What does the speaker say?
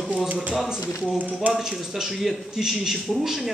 До кого звертатися, до кого уповати через те, що є ті чи інші порушення.